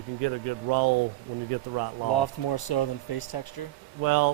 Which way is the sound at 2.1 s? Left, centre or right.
Left.